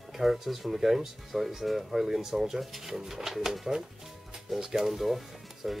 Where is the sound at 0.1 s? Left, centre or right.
Centre.